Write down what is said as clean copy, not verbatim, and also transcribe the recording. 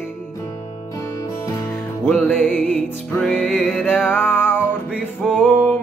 Well, laid spread out before.